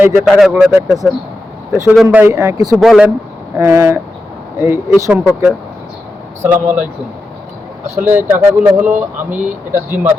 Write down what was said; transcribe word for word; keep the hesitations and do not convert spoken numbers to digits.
এই যে টাকাগুলো দেখতেছেন, তো সুজন ভাই আহ, কিছু বলেন আহ, এই এই সম্পর্কে। আসসালামু আলাইকুম। আসলে টাকাগুলো হলো আমি এটা জিম্মাদার।